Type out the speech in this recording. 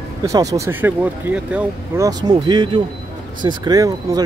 Pessoal, se você chegou aqui até o próximo vídeo, se inscreva para nos ajudar.